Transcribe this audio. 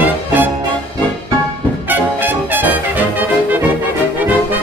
(no speech)